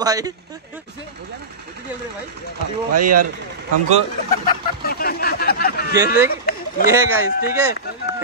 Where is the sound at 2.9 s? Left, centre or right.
Right.